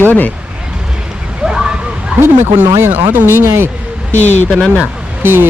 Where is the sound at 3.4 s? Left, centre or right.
Right.